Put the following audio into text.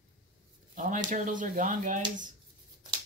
All my turtles are gone, guys.